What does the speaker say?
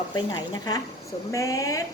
ออกไปไหนนะคะ สวมแมส